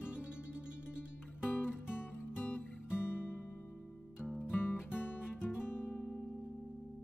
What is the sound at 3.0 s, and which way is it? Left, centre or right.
Music, left.